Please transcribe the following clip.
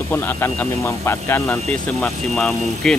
Pun akan kami manfaatkan nanti semaksimal mungkin.